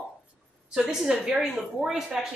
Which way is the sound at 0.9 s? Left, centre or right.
Centre.